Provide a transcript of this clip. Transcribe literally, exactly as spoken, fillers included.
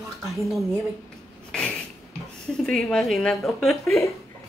Cayendo nieve. Estoy imaginando.